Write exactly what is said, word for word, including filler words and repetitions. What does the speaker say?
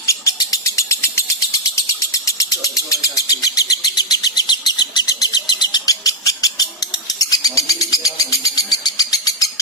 Mandi, ya mandi.